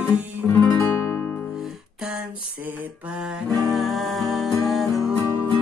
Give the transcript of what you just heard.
Tan separado.